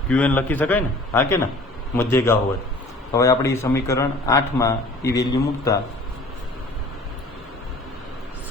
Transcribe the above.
QN લખી શકાય ને? હા કે ના? મધ્યગા હોય. હવે આપણી સમીકરણ 8માં એ વેલ્યુ મૂકતા.